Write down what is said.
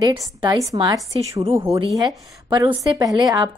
Date 27 मार्च से शुरू हो रही है, पर उससे पहले आपको।